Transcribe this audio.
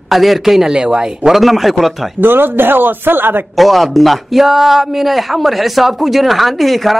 Adeerkayna lee waaye. War adna maxay kula tahay? Dowlad dhexe oo sal adag. Oo adna? Yaa minay Xamar xisaab ku jirin waxaan dhihi karaa.